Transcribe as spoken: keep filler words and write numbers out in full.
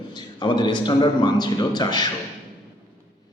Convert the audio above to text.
আমাদের স্ট্যান্ডার্ড মান ছিল চারশো।